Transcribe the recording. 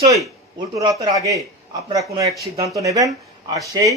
উল্টো রথের আগে আপনারা কোনো এক সিদ্ধান্ত নেবেন, আর সেই।